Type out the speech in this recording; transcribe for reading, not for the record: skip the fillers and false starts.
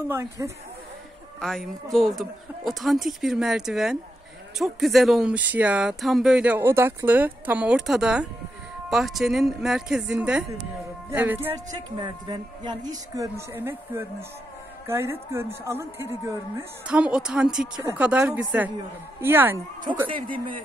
Manken. Ay mutlu oldum. Otantik bir merdiven. Çok güzel olmuş ya. Tam böyle odaklı, tam ortada. Bahçenin merkezinde. Çok seviyorum. Yani Evet. gerçek merdiven. Yani iş görmüş, emek görmüş, gayret görmüş, alın teri görmüş. Tam otantik, o kadar Çok güzel. seviyorum. Yani Çok sevdiğimi.